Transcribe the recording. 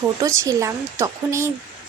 ছোটো ছিলাম তখন এই।